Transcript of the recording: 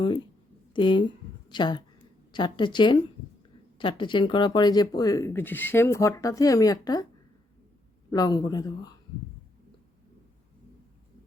2, 3, 4, চারটে চেন। চারটে চেন করার পরে যে সেম ঘরটাতে আমি একটা লং বুনে দেবো।